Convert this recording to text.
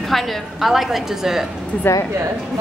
Kind of. I like dessert. Dessert? Yeah.